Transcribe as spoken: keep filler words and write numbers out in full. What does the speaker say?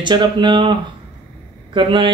Stretcher अपना करना है।